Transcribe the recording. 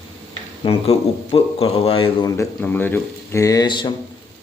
നമുക്ക് ഉപ്പ് കുറവായതുകൊണ്ട് നമ്മളൊരു ലേശം.